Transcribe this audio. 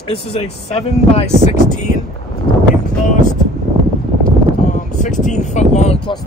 This is a 7 by 16 enclosed, 16 foot long plus